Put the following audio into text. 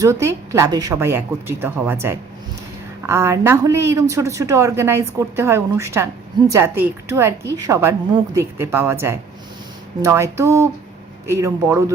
পুজোতে ক্লাবে সবাই একত্রিত হওয়া যায়। আর না হলে এইরকম ছোট ছোট অর্গানাইজ করতে হয় অনুষ্ঠান, যাতে একটু আর কি সবার মুখ দেখতে পাওয়া যায়। নয়তো এইরকম বড়।